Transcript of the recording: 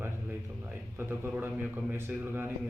అవకాశాలు అయితే ఉన్నాయి. ప్రతి ఒక్కరు కూడా మీ యొక్క మెసేజ్లు కానీ మీ